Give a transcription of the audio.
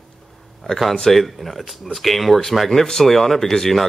I can't say, you know, this game works magnificently on it because you're not